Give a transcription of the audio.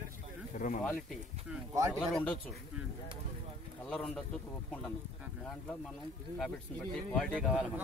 Quality colour ఉండొచ్చు, ఒప్పుకుంటాను. దాంట్లో మనం ప్రాఫిట్స్ని బట్టి క్వాలిటీ కావాలి మనకు.